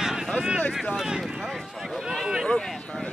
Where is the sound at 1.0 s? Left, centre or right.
Centre.